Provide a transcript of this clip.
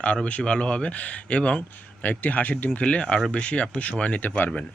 আরও বেশি ভালো হবে এবং একটি হাঁসের ডিম খেলে আরও বেশি আপনি সময় নিতে পারবেন।